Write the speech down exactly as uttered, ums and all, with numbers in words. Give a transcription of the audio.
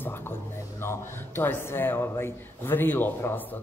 Svakodnevno, to je sve ovaj, vrilo prosto.